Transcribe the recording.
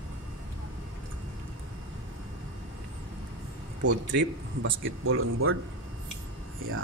Food trip, basketball on board. Ayan.